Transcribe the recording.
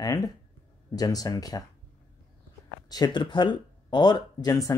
And जनसंख्या, क्षेत्रफल और जनसंख्या।